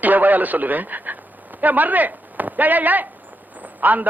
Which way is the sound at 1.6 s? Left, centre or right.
Right.